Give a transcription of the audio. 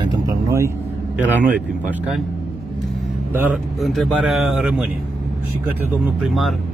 Întâmplă în noi, pe la noi, prin Pașcani, dar întrebarea rămâne și către domnul primar.